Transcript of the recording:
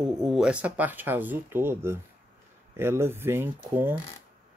Essa parte azul toda, ela vem com